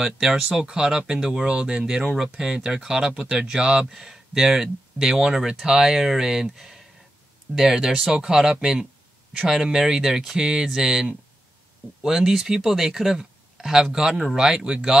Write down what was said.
But they are so caught up in the world and they don't repent. They're caught up with their job. They want to retire, and they're so caught up in trying to marry their kids. And when these people, they could have gotten right with God.